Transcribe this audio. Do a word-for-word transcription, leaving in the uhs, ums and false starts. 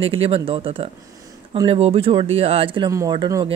के लिए बनता होता था, हमने वो भी छोड़ दिया। आजकल हम मॉडर्न हो गए।